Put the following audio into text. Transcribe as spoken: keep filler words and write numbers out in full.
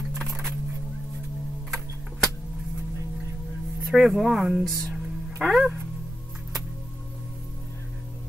Three of Wands. Huh?